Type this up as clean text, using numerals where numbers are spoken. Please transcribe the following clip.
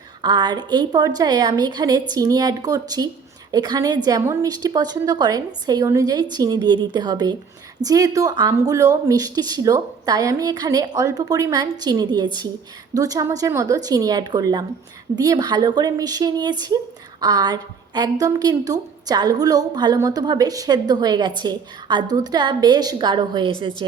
আর এই পর্যায়ে আমি এখানে চিনি অ্যাড করছি। এখানে যেমন মিষ্টি পছন্দ করেন সেই অনুযায়ী চিনি দিয়ে দিতে হবে। যেহেতু আমগুলো মিষ্টি ছিল তাই আমি এখানে অল্প পরিমাণ চিনি দিয়েছি, 2 চামচের মতো চিনি অ্যাড করলাম। দিয়ে ভালো করে মিশিয়ে নিয়েছি। আর একদম কিন্তু চালগুলোও ভালো মতোভাবে সেদ্ধ হয়ে গেছে আর দুধটা বেশ গাঢ় হয়ে এসেছে।